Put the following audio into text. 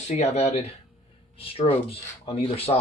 See, I've added strobes on either side.